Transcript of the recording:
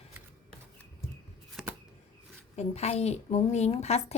เป็นไพ่มุ้งมิ้งพาสเท